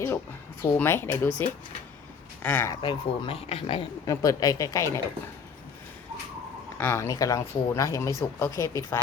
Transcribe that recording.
ลูกฟูไหมไหนดูสิ แป้งฟูไหมอ่ะไม่ลองเปิดไอ้ใกล้ๆหน่อยลูก นี่กำลังฟูเนาะยังไม่สุกโอเค ปิดฝา